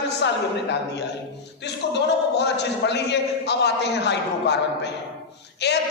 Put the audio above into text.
साल भी हमने डाल दिया है। तो इसको दोनों को बहुत अच्छे से पढ़ लीजिए। अब आते हैं हाइड्रोकार्बन पे।